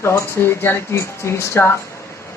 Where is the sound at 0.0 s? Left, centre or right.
Left.